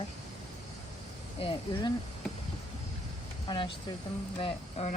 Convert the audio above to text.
Ürün araştırdım ve öğrendim.